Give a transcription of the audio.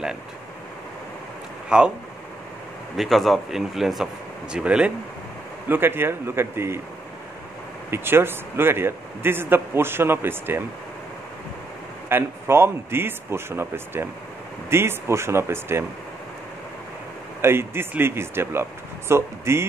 Plant. How? Because of influence of gibberellin. Look at here, look at the pictures, look at here. This is the portion of a stem, and from this portion of a stem, this portion of a stem, this leaf is developed. So